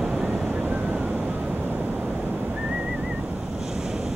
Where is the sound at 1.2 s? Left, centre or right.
Right.